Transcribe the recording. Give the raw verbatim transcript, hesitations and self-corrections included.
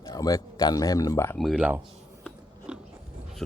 เอาไว้กันไม่ให้มันบาดมือเรา